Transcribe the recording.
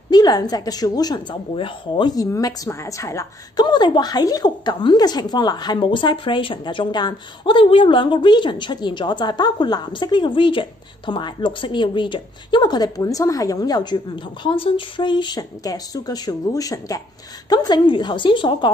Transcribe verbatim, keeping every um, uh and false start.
呢兩隻嘅 solution 就會可以 mix 埋一齊啦。咁我哋話喺呢個咁嘅情況嗱，係冇 separation 嘅中間，我哋會有兩個 region 出現咗，就係包括藍色呢個 region 同埋綠色呢個 region，因為佢哋本身係擁有住唔同 concentration 嘅 sugar solution 嘅。咁正如頭先所講。